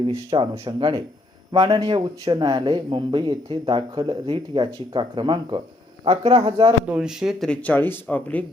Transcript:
23च्या अनुषंगाने माननीय उच्च न्यायालय, मुंबई येथे दाखल रीट याचिका क्रमांक 11243/